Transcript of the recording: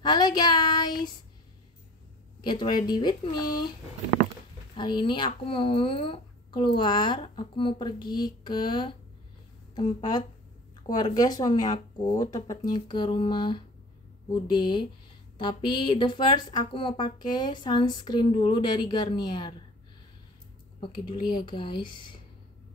Halo guys, get ready with me. Hari ini aku mau keluar, aku mau pergi ke tempat keluarga suami aku, tepatnya ke rumah Bude. Tapi the first aku mau pakai sunscreen dulu dari Garnier. Pakai dulu ya guys.